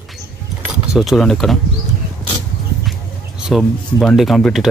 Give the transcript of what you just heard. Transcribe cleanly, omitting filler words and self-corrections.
So చూడండి ఇక్కడ. So బండి కంప్లీట్.